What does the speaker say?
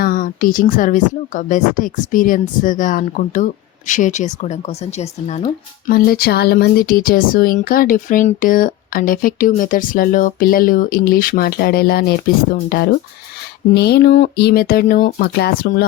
Teaching సర్వీస్లో ఒక best ఎక్స్పీరియన్స్గా అనుకుంటూ షేర్ చేసుకోవడం కోసం చేస్తున్నాను. మనలో చాలామంది టీచర్స్ ఇంకా different and effective మెథడ్స్లలో పిల్లలు ఇంగ్లీష్ మాట్లాడేలా నేర్పిస్తూ ఉంటారు. నేను ఈ మెథడ్ను మా క్లాస్ రూమ్లో.